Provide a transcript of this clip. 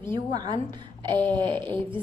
Review عن.